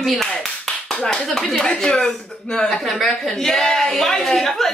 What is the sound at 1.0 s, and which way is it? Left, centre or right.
Speech, centre.